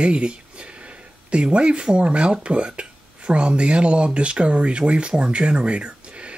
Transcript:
80. The waveform output from the Analog Discovery's waveform generator